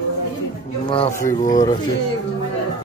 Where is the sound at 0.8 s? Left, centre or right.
Centre.